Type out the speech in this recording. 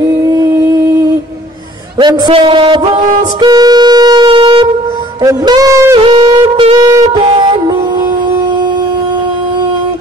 When troubles come and my heart burden me.